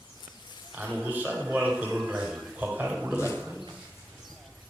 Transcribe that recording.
आणि उसात बोळ करून राहील, खोकाड कुठं लागतं?